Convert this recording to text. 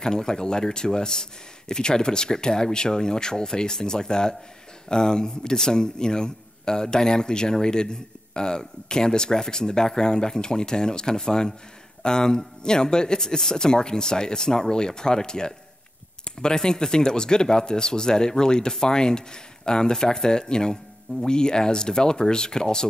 Kind of looked like a letter to us. If you tried to put a script tag, we show, a troll face, things like that. We did some, dynamically generated canvas graphics in the background back in 2010. It was kind of fun. But it's a marketing site. It's not really a product yet. But I think the thing that was good about this was that it really defined the fact that, we as developers could also